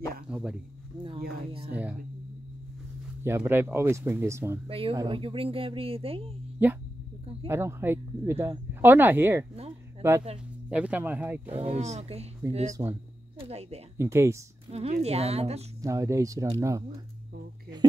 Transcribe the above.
Yeah. Nobody. No, Yeah, exactly. Yeah, but I always bring this one. But you bring every day? Yeah. You come here? I don't hike with a. Oh, not here. No. But every time I hike, I always bring this one. Good idea. In case. Mm-hmm, yeah. You don't know. Nowadays, you don't know. Okay.